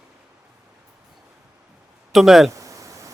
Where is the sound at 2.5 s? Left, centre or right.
Right.